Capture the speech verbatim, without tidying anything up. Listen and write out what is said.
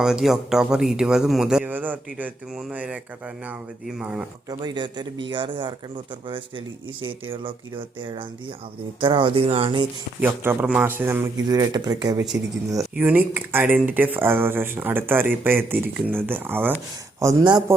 അവധി ഒക്ടോബർ ഇരുപത് മുതൽ ഇരുപത് തൊട്ട് ഇരുപത്തി മൂന്ന് വരെയൊക്കെ തന്നെ അവധിയുമാണ്. ഒക്ടോബർ ഇരുപത്തേഴ് ബീഹാർ, ജാർഖണ്ഡ്, ഉത്തർപ്രദേശ്, ഡൽഹി ഈ സ്റ്റേറ്റുകളിലൊക്കെ ഇരുപത്തി ഏഴാം തീയതി അവധി. ഇത്ര അവധികളാണ് ഈ ഒക്ടോബർ മാസം നമുക്ക് ഇതുവരെയായിട്ട് പ്രഖ്യാപിച്ചിരിക്കുന്നത്. Unique identity association അടുത്ത അറിയിപ്പായി എത്തിയിരിക്കുന്നത് അവർ ഒന്ന്.